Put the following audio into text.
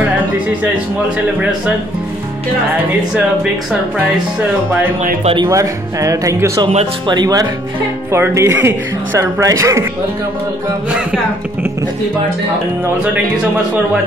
And this is a small celebration and it's a big surprise by my Parivar. Thank you so much, Parivar, for the surprise. Welcome, welcome, welcome. Happy birthday. And also thank you so much for watching.